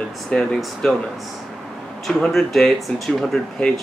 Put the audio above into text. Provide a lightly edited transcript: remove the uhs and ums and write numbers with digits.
Standing stillness. 200 dates and 200 pages.